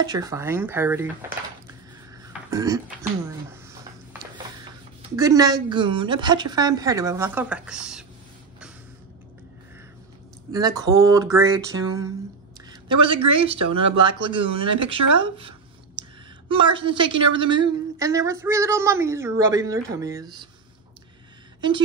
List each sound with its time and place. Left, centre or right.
0.0 s a woman's voice: centre
2.5 s a woman's voice: centre
5.1 s a woman's voice: centre
10.5 s a woman's voice: centre
13.7 s speech: right
14.0 s a woman's voice: centre
16.0 s a sound: centre
16.7 s a woman's voice: centre